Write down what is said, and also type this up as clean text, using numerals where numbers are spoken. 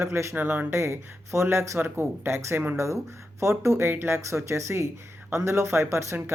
Calculation ఎలా అంటే 4 ల్యాక్స్ వరకు ట్యాక్స్ ఏమి ఉండదు. 4 to 8 lakhs వచ్చేసి అందులో 5%